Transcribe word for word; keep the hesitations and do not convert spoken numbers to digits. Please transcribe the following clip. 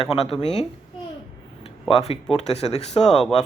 দেখো না তুমি? ওয়াফিক পড়তেছে, দেখছো?